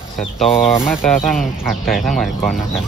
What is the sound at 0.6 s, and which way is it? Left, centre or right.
Speech, centre.